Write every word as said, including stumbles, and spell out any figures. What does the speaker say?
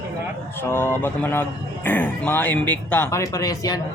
So, about naman nag mga Invicta. Pare-parehas yan.